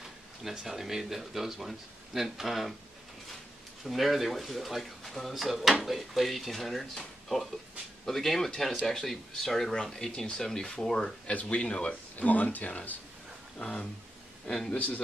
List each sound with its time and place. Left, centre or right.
0.4 s speech: centre
3.8 s speech: centre; by 12.9 s left
13.6 s speech: centre
14.7 s speech: left